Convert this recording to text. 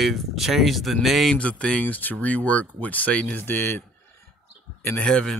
They've changed the names of things to rework what Satan has did in the heaven.